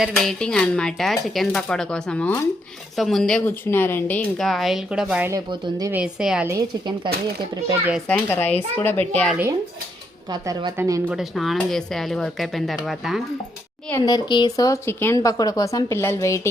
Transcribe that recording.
Waiting అనమాట chicken pakoda కోసము. So ముందే కూర్చున్నారండి. ఇంకా ఆయిల్ కూడా బాయిల్ అయిపోతుంది, వేసేయాలి. చికెన్ కర్రీ అయితే ప్రిపేర్ చేస్తా, ఇంకా రైస్ కూడా పెట్టేయాలి. ఇంకా తర్వాత నేను కూడా స్నానం చేసేయాలి వర్క్ అయిపోయిన తర్వాత. అందరికీ. సో చికెన్ పకోడా కోసం పిల్లలు వెయిటింగ్.